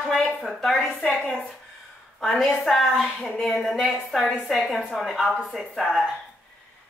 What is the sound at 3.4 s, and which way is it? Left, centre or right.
A woman's voice, centre.